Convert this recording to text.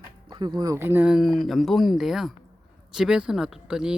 그리고 여기는 연봉인데요. 집에서 놔뒀더니